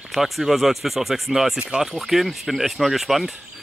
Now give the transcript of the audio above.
Tagsüber soll es bis auf 36 Grad hochgehen. Ich bin echt mal gespannt.